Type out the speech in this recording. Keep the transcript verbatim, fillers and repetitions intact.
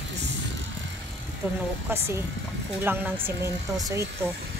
Is tunog kasi kulang ng semento. So ito,